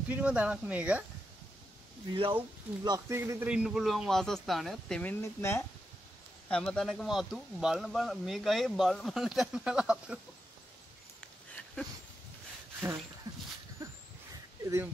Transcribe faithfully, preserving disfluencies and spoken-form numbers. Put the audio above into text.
පිරිම තැනක් මේක. රිලව් ලක්ෂයකට විතර ඉන්න පුළුවන් වාසස්ථානයක්. තෙමෙන්නෙත් නෑ. හැම තැනකම අතු බලන බලන මේ ගහේ බලන බලන තැන් වල අතු. ඉතින්.